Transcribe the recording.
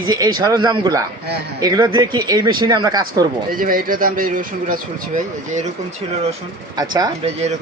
যে এই সরঞ্জামগুলা, হ্যাঁ হ্যাঁ, এগুলো দিয়ে কি এই মেশিনে আমরা কাজ করব? এই যে ভাই, এটাতে আমরা এই রসুনগুলো ছুলছি ভাই। এই যে এরকম ছিল রসুন। আচ্ছা, আমরা যে এরকম।